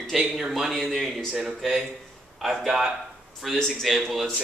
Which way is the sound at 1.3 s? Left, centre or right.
Centre.